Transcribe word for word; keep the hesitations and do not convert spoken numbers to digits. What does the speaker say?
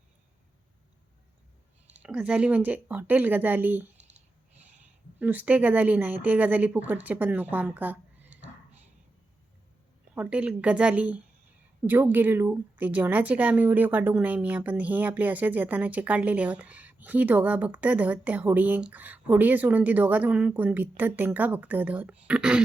गजाली म्हणजे हॉटेल गजाली, नुसते गजाली नाही, ते गजाली फुकटचे पण नको आमका. हॉटेल गजाली. जेवूक गेलेलो ते जेवणाचे काय आम्ही व्हिडिओ काढूक नाही मी, पण हे आपले असेच येतानाचे काढलेले आहोत. ही दोघा बघतत हत त्या होडयेक, होडये सोडून ती दोघा कोण भित्तत तेंका बघतत हत.